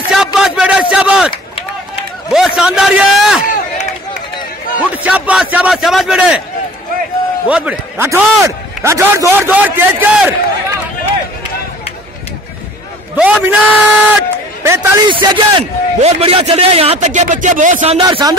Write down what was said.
शाबाश बेटे शाबाश, बहुत शानदार ये गुड, शाबाश शाबाश शाबाश बेटे, बहुत बढ़िया। राठौड़ राठौड़ जोर जोर तेज कर। 2 मिनट 45 सेकेंड, बहुत बढ़िया चल रहे हैं यहाँ तक के बच्चे, बहुत शानदार शानदार।